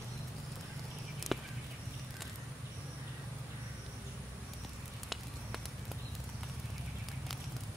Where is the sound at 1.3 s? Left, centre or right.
Centre.